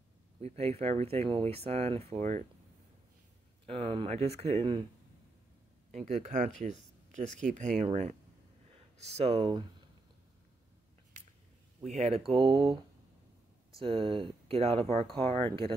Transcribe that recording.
We pay for everything when we signed for it. I just couldn't, in good conscience, just keep paying rent. So we had a goal to get out of our car and get a